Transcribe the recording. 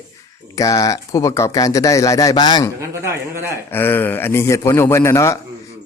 กะผู้ประกอบการจะได้รายได้บ้าง อย่างนั้นก็ได้อย่างนั้นก็ได้ เออ อันนี้เหตุผลของเพิ่นนะเนาะ อืมอืม